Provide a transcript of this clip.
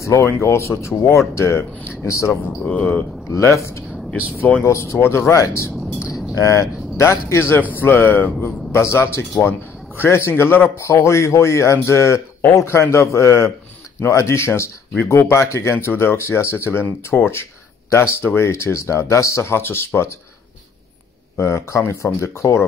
Flowing also toward the, instead of left, is flowing also toward the right. And that is a basaltic one, creating a lot of pahoehoe and all kind of additions. We go back again to the oxyacetylene torch. That's the way it is now. That's the hottest spot coming from the core.